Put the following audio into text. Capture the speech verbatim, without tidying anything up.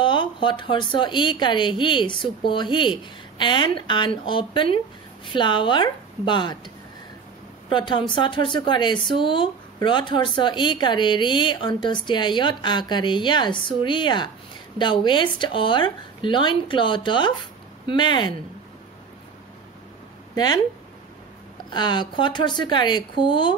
হত হৰ্ষ ই কাৰে হি, চুপহি, an unopened flower bud. প্ৰথম চত হৰ্ষকাৰে চু, ৰথ হৰ্ষ ই কাৰে ৰি, অন্তস্তীয়ত আকাৰে ইয়া, চুৰিয়া, the waist or loin cloth of man. Then খত হৰ্ষকাৰে খু।